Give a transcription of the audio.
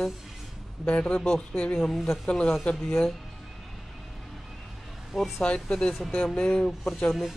Battery box पे भी हमने ढक्कन लगा कर दिया है। और साइड पे देख सकते हैं हमने ऊपर चढ़ने के।